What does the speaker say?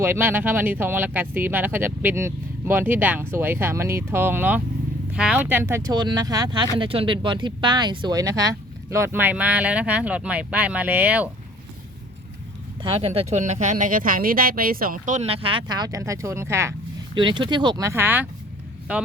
วยมากนะคะมณีทองมรกัดสีมาแล้วเขาจะเป็นบอลที่ด่างสวยค่ะมณีทองเนาะเท้าจันทชนนะคะเท้าจันทชนเป็นบอลที่ป้ายสวยนะคะ หลอดใหม่มาแล้วนะคะ หลอดใหม่ป้ายมาแล้ว เท้าจันทชนนะคะ ในกระถางนี้ได้ไป2ต้นนะคะ เท้าจันทชนค่ะ อยู่ในชุดที่6นะคะ ต่อ